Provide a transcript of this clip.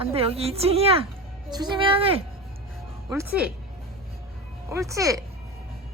안돼, 여기 2층이야. 조심해야 돼. 옳지. 옳지.